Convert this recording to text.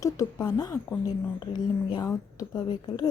ತುಪ್ಪನ ಹಾಕ್ಕೊಂಡೀನಿ ನೋಡಿರಿ. ಇಲ್ಲಿ ನಿಮ್ಗೆ ಯಾವ ತುಪ್ಪ ಬೇಕಲ್ರಿ.